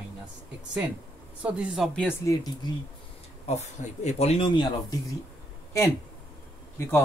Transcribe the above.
Minus xn. So this is obviously a degree of a polynomial of degree n, because